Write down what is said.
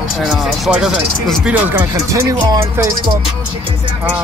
And so like I said, this video is going to continue on Facebook.